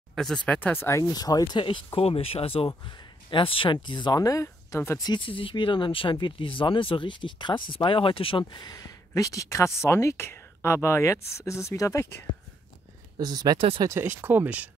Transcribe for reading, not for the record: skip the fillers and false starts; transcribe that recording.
Also das Wetter ist eigentlich heute echt komisch. Also erst scheint die Sonne, dann verzieht sie sich wieder und dann scheint wieder die Sonne so richtig krass. Es war ja heute schon richtig krass sonnig, aber jetzt ist es wieder weg. Also das Wetter ist heute echt komisch.